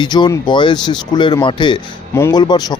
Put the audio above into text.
বিজন boys স্কুলের মাঠে মঙ্গলবার সকাল।